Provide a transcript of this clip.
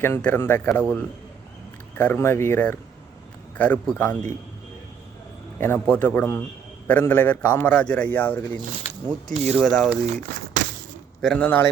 கண் திறந்த கடவுள், கர்ம வீரர், கருப்பு காந்தி என போற்றப்படும் பெருந்தலைவர் காமராஜர் ஐயா அவர்களின் 120வது பிறந்த நாளை.